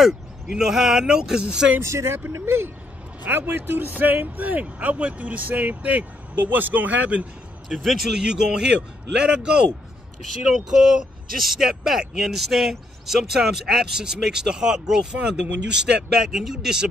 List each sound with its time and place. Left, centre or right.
0.0 s speech: centre
1.8 s speech: right
2.3 s speech: right
3.3 s speech: right
7.7 s speech: centre